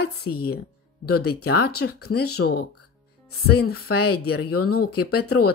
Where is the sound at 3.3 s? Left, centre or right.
Left.